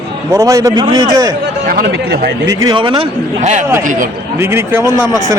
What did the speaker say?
বড় ভাই, এটা বিক্রি হয়েছে? এখনো বিক্রি হয়নি। বিক্রি হবে না? হ্যাঁ, বিক্রি করবো। বিক্রি কেমন দাম রাখছেন?